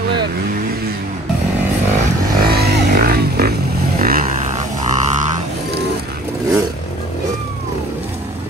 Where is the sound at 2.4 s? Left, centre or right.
Right.